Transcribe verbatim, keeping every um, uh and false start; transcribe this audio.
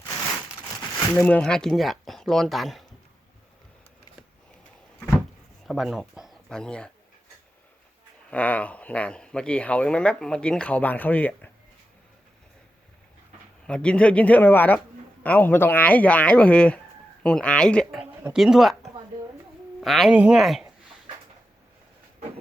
ในเมืองหากินยากร้อนตัน ถ้าบ้านนอกบ้านเมีย อ้าวนั่นเมื่อกี้เห่าเองไหมแป๊บมากินข้าวบ้านเขาอีกอะ มากินเถอะกินเถอะไม่ว่าดอกเอาไม่ต้องอายอย่าอายว่าเฮอนู่นอายอีกเลยมากินทั่ว อายนี่ง่าย